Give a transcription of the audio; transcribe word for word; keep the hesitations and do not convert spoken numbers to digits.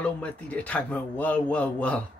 လုံးပဲသိတဲ့အတိုင်းပဲ well well well.